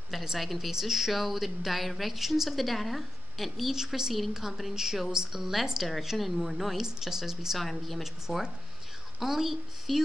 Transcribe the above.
that is eigenfaces, show the directions of the data, and each preceding component shows less direction and more noise, just as we saw in the image before. Only few